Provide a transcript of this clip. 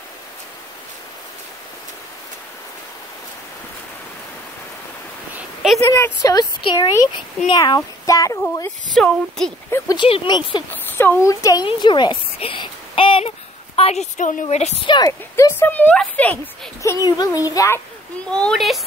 Isn't that so scary? Now, that hole is so deep, which makes it so dangerous. And I just don't know where to start. There's some more things. Can you believe that? Mold is